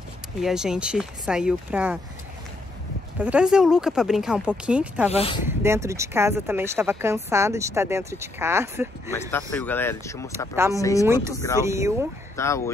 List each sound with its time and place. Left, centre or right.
0.4 s speech: centre
3.2 s speech: centre
5.1 s speech: left
5.5 s speech: centre
9.1 s speech: centre
10.5 s speech: centre
10.8 s speech: centre
11.6 s speech: centre
12.4 s speech: centre